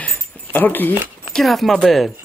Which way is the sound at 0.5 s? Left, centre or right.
Left.